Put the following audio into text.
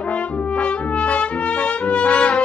(no speech)